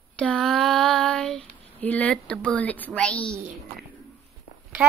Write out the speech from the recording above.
Die. You let the bullets rain.